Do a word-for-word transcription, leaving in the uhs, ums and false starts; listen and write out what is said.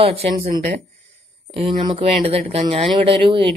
Options ഉണ്ട്, നമുക്ക് വേണ്ടത് എടുക്കാം. ഞാനിവിടെ ഒരു വീഡിയോ.